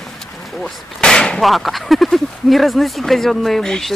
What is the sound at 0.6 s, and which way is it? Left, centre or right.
Artillery fire, centre.